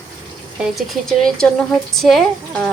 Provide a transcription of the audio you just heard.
আর এই যে খিচুড়ির জন্য হচ্ছে।